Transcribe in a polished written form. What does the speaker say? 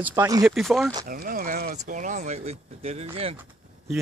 Spot you hit before? I don't know, man, what's going on lately. I did it again.